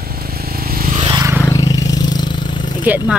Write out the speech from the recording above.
I get my